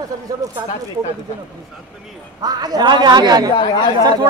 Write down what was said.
सभी सब लोग साथ में फोटो दीजिए ना प्लीज। हाँ, आगे आगे आगे आगे। सर।